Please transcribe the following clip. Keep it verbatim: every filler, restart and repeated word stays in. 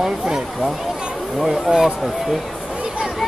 Fräck, va? Den var ju ashäftig.